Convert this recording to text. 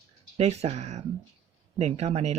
เลข 3 เด่นเข้ามาใน